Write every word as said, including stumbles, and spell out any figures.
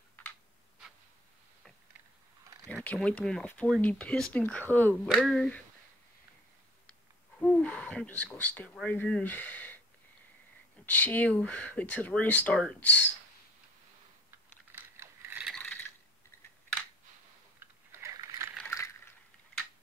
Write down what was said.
Man, I can't wait to win my forty Piston Cup, bro. Whew, I'm just gonna stay right here and chill until the race starts.